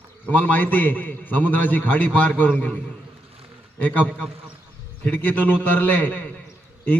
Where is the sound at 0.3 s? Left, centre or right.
Left.